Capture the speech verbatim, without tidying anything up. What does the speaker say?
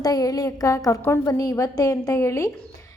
ಅಂತ ಹೇಳಿ ಅಕ್ಕ, ಕರ್ಕೊಂಡು ಬನ್ನಿ ಇವತ್ತೇ ಅಂತ ಹೇಳಿ.